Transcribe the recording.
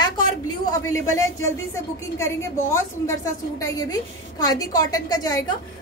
Black और blue available है, जल्दी से बुकिंग करेंगे। बहुत सुंदर सा सूट है, ये भी खादी कॉटन का जाएगा।